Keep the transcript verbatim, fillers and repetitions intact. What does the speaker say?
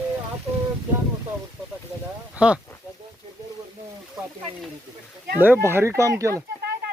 हा, लय भारी काम केलं.